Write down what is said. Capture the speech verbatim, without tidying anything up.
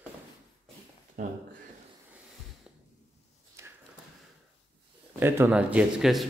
Так. Это у нас детская.